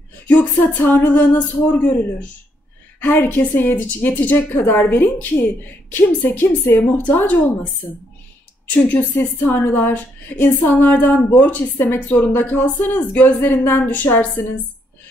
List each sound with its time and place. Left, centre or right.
0.3 s a woman's voice: left
3.0 s a woman's voice: left
8.6 s a woman's voice: left